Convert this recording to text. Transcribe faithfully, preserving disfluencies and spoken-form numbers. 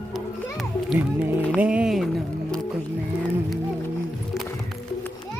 నిన్నేనే నమ్ముకున్నాను.